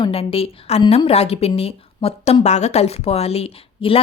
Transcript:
ఉండండి. అన్నం రాగి పిండి మొత్తం బాగా కలిసిపోవాలి. ఇలా.